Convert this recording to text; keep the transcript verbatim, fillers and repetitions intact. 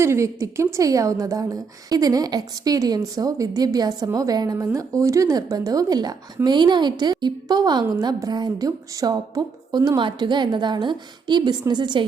ഏതൊരു വ്യക്തിക്കും ചെയ്യാവുന്നതാണ്. ഇതിന് എക്സ്പീരിയൻസോ വിദ്യാഭ്യാസമോ വേണമെന്ന് ഒരു നിർബന്ധവുമില്ല. മെയിനായിട്ട് ഇപ്പോൾ വാങ്ങുന്ന ബ്രാൻഡും ഷോപ്പും ഒന്ന് മാറ്റുക എന്നതാണ് ഈ ബിസിനസ്.